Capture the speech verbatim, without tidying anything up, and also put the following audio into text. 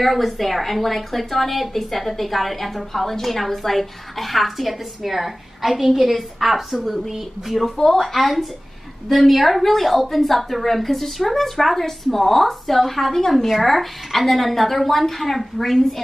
Was there, and when I clicked on it, they said that they got it Anthropologie, and I was like, I have to get this mirror. I think it is absolutely beautiful, and the mirror really opens up the room because this room is rather small, so having a mirror and then another one kind of brings in